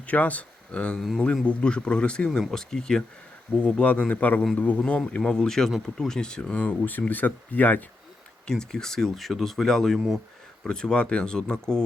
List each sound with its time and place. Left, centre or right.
0.0 s speech: left; by 3.0 s centre
3.6 s speech: left
8.4 s speech: centre